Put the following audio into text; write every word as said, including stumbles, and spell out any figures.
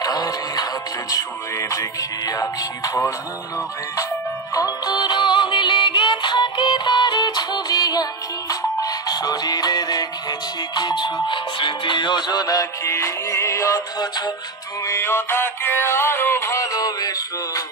তারি হাত ছুঁয়ে দেখি আখি পল্লবে, কত রং লেগে থাকে তার ছবি আঁকি। শরীরে রেখেছি কিছু স্মৃতি ও জোনাকি, অথচ তুমিও তাকে আরো ভালোবেসো।